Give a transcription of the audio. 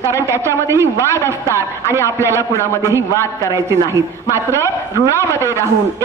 कारण त्याच्यामध्येही वाद असतात आणि आपल्याला कुणामध्येही वाद करायचे नाहीत. मात्र ऋणामध्ये राहून.